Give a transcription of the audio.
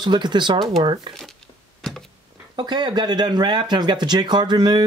Look at this artwork. Okay, I've got it unwrapped and I've got the Jcard removed.